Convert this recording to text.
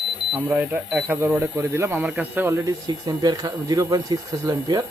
আমরা এটা 1000 ওয়াটে করে দিলাম। আমার কাছে অলরেডি 6 এম্পিয়ার, 0.6 খাইছিল এম্পিয়ার।